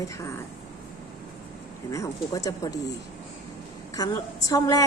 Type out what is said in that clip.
ถาด เห็นไหมของครูก็จะพอดี ครั้งช่องแรก